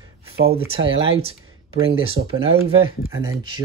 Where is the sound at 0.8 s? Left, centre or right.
Right.